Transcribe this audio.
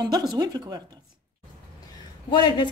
منظر زوين في الكويغطات. Voilà البنات.